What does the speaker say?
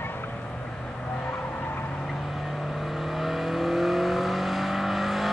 (no speech)